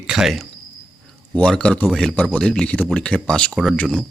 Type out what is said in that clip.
পরীক্ষায় ওয়ার্কার অথবা হেল্পার পদের লিখিত পরীক্ষায় পাশ করার জন্য।